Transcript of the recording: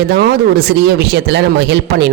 ஏதாவது ஒரு சிறிய விஷயத்தில் நம்ம ஹெல்ப் பண்ணினோம்.